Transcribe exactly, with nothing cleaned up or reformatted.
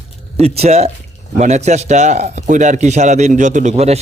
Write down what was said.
ইচ্ছা, মানে চেষ্টা কইরা আর কি সারাদিন যতটুকু পারে।